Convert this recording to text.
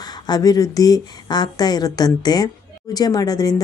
ಅಭಿವೃದ್ಧಿ ಆಗ್ತಾ ಇರುತ್ತಂತೆ. ಪೂಜೆ ಮಾಡೋದ್ರಿಂದ.